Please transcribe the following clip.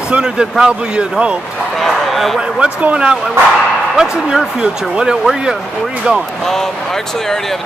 Sooner than probably you'd hoped. Probably, yeah. What's going on? What's in your future? Where are you going? I actually already have a